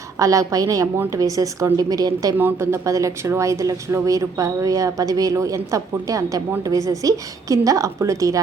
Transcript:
అలా పైన అమౌంట్ వేసేసుకోండి. మీరు ఎంత అమౌంట్ ఉందో 10 లక్షలు, 5 లక్షలు, 1000 రూపాయలు, 10,000, ఎంత అప్పు ఉంటే అంత అమౌంట్ వేసేసి కింద అప్పులు తీరాలి.